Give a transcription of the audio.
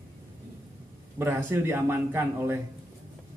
Berhasil diamankan oleh.